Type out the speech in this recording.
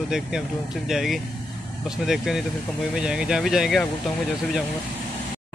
तो देखते हैं अब जो से भी जाएगी बस में देखते हैं, नहीं तो फिर कंबोई में जाएंगे। जहाँ भी जाएंगे आपको बताऊँगा, जैसे भी जाऊँगा।